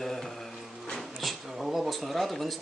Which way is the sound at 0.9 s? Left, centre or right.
Centre.